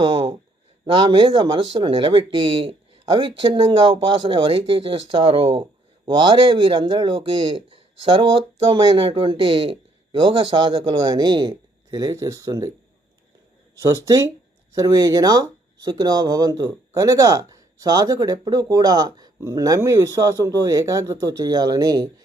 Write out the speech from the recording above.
నా మీద మనస్సును నిలబెట్టి అవిచ్ఛిన్నంగా ఉపాసన ఎవరైతే చేస్తారో వారే వీరందరిలోకి సర్వోత్తమైనటువంటి యోగ సాధకులు అని తెలియచేస్తుంది. స్వస్తి, సర్వే జనా సుఖినో భవంతు. కనుక సాధకుడు ఎప్పుడూ కూడా నమ్మి విశ్వాసంతో ఏకాగ్రతతో చేయాలని.